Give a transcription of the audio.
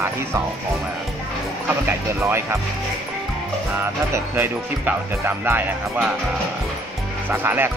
ที่ 2 ของ ข้าวมันไก่เกินร้อยครับ ถ้าเกิดเคยดูคลิปเก่าจะจำได้นะครับว่า สาขาแรก